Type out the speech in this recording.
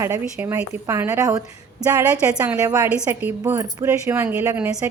झाडाविषयी माहिती पाहणार आहोत. झाडाच्या चांगल्या वाढीसाठी, भरपूर अशी वांगे लागण्यासाठी.